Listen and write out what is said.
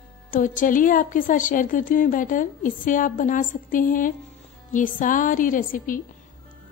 तो चलिए आपके साथ शेयर करती हूँ बैटर, इससे आप बना सकते हैं ये सारी रेसिपी।